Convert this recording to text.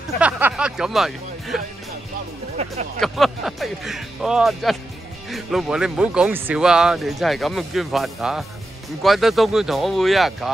咁啊，咁啊，哇！真老婆你唔好講笑啊！你真係咁樣捐法啊，唔怪得東莞同學會啊。